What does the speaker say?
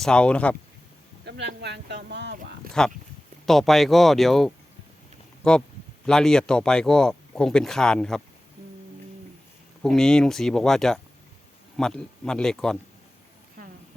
เสานะครับ กำลังวางตอหม้อว่ะ ครับ ต่อไปก็เดี๋ยวก็รายละเอียดต่อไปก็คงเป็นคานครับ อืม พรุ่งนี้ลุงศรีบอกว่าจะมัดเหล็กก่อน ค่ะ